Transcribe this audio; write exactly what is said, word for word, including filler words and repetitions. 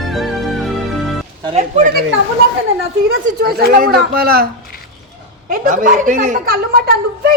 సరే. ఎప్పుడు నీకు నవ్వులాటనేనా సీరియస్ సిచ్యువేషన్ లో ఎట్లా కూడా? చెప్పాలా? ఆమె ఎందుకు మరి నీకు చెప్పింది. అంత కళ్ళు మట్ట నువ్వే.